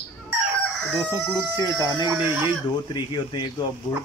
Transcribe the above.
तो दोस्तों कुड़ुक से हटाने के लिए यही दो तरीके होते हैं। एक तो आप गुड़।